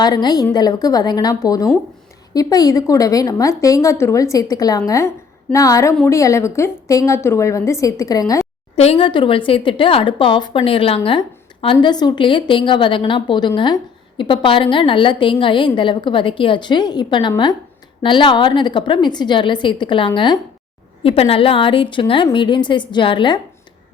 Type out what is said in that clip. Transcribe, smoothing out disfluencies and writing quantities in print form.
பாருங்கள், இந்த அளவுக்கு வதங்கினா போதும். இப்போ இது கூடவே நம்ம தேங்காய் துருவல் சேர்த்துக்கலாங்க. நான் அரை மூடி அளவுக்கு தேங்காய் துருவல் வந்து சேர்த்துக்கிறேங்க. தேங்காய் துருவல் சேர்த்துட்டு அடுப்பை ஆஃப் பண்ணிடலாங்க. அந்த சூட்லேயே தேங்காய் வதங்கினா போதுங்க. இப்போ பாருங்கள், நல்லா தேங்காயை இந்த அளவுக்கு வதக்கியாச்சு. இப்போ நம்ம நல்லா ஆறுனதுக்கப்புறம் மிக்சி ஜாரில் சேர்த்துக்கலாங்க. இப்போ நல்லா ஆறிடுச்சுங்க. மீடியம் சைஸ் ஜாரில்.